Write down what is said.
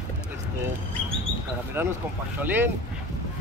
Para mirarnos con Pancholín.